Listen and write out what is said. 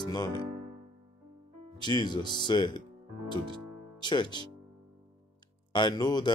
9. Jesus said to the church, I know thy